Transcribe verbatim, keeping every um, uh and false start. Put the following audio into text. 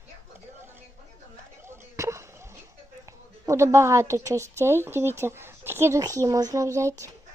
Буде багато частей. Дивіться, такі духи можна взяти.